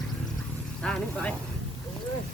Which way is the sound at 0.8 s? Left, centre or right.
Centre.